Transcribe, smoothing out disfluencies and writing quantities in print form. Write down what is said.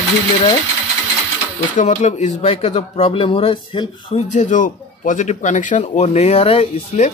भी ले रहा है। उसका मतलब इस बाइक का जो प्रॉब्लम हो रहा है, सेल्फ स्विच है जो पॉजिटिव कनेक्शन वो नहीं आ रहा है, इसलिए।